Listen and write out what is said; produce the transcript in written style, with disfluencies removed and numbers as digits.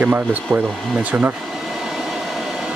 ¿Qué más les puedo mencionar?